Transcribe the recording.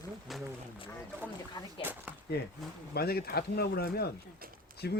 통나무를 하는데. 조금 이제 가볍게. 예, 만약에 다 통나무를 하면 지붕.